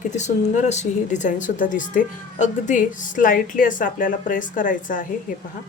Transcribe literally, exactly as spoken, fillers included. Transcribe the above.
किती सुंदर अशी ही डिझाईनसुद्धा दिसते. अगदी स्लाइटली असं आपल्याला प्रेस करायचं आहे. हे पहा.